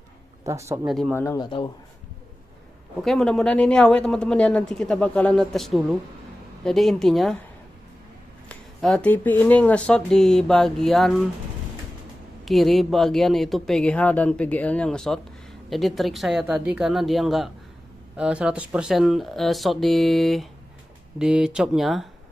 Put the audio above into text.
Entah shortnya di mana nggak tahu. Oke, mudah-mudahan ini awet teman-teman ya. Nanti kita bakalan tes dulu. Jadi intinya TV ini ngesot di bagian kiri, bagian itu PGH dan PGL nya ngesot. Jadi trik saya tadi karena dia nggak 100% short di chopnya.